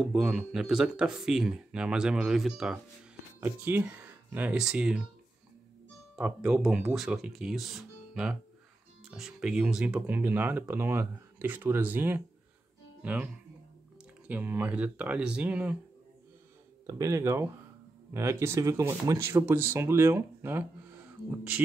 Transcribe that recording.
Derrubando, né? Apesar que tá firme, né? Mas é melhor evitar. Aqui, né? Esse papel bambu, sei lá o que que é isso, né? Acho que peguei umzinho para combinar, né? Para dar uma texturazinha, né? Aqui mais detalhezinho, né? Tá bem legal, né? Aqui você viu que eu mantive a posição do leão, né? O